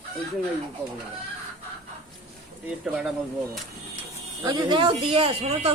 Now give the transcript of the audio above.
ওই জন্য এই কবে এই একটা বাটা মাছ বড়। ওই যে দেও দিয়ে শোনো তো।